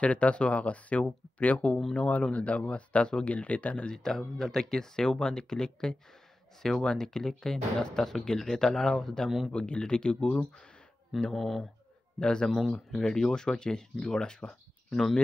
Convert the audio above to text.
چېرې تاسو هغه save پرېښو هم نه والو، نو دا به ستاسو ګیلري ته نه ځي. تاسو دلته کې save باندې کلیک کړئ، save باندې کلیک کړئ، نو دا ستاسو ګیلري ته لاړه. اوس دا مونږ په ګیلري کې ګورو، نو دا زمونږ ویډیو شوه چې جوړه شوه. نو.